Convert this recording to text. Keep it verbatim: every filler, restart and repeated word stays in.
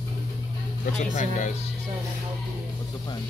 What's the plan, guys? So I help you. What's the plan?